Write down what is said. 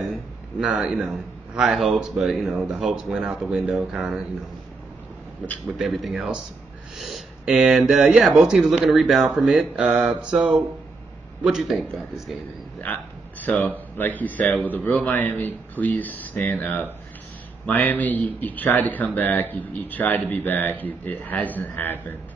Not, you know, high hopes, but, you know, the hopes went out the window kind of, you know, with everything else. And, yeah, both teams are looking to rebound from it. So, what do you think about this game, man? So, like you said, will the real Miami please stand up? Miami, you tried to come back. You tried to be back. It hasn't happened.